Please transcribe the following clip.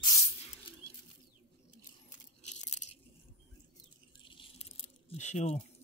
Deixa eu.